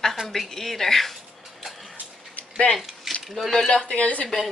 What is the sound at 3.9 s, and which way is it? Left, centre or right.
Speech, left.